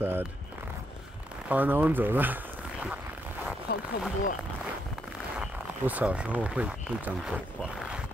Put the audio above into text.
Sad。好，那我们走了。好恐怖。我小时候会讲狗话。